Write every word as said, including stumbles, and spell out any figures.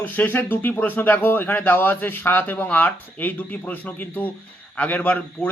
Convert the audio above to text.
শেষের দুটি প্রশ্ন দেখো, এখানে দেওয়া আছে সাত এবং আট। এই দুটি প্রশ্ন কিন্তু আগের বার পড়ে।